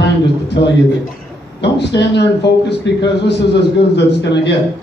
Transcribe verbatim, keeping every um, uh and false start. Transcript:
Time just to tell you that don't stand there and focus, because this is as good as it's gonna get.